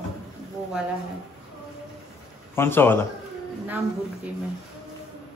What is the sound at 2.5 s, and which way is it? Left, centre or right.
Speech, centre.